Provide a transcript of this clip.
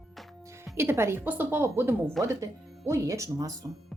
І тепер їх поступово будемо вводити у яєчну масу.